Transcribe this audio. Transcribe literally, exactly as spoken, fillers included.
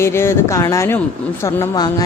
ഇത് കാണാനും സ്വർണം വാങ്ങാനും.